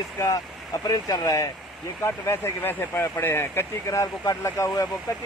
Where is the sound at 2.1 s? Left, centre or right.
Left.